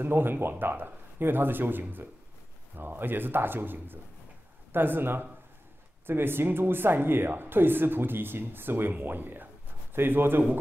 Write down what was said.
通很广大的，因为他是修行者啊，而且是大修行者。但是呢，这个行诸善业啊，退失菩提心，是为魔也啊。所以说这无。